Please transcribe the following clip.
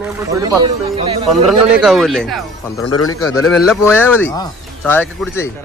ഒരു 10-12 മണിയൊക്കെ ആവുമല്ലേ? 12 മണിയൊക്കെ. ഇതുപോലെ മെല്ലെ പോയാ മതി, ചായയൊക്കെ കുടിച്ചേ.